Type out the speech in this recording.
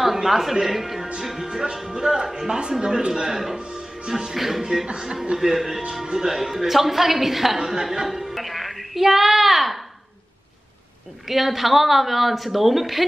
맛을 못 느끼는. 지금 밑에가 전부 다 맛은 너무 좋던데. 사실 이렇게 큰 무대를 전부 다 정상입니다. 야! 그냥 당황하면 진짜 너무.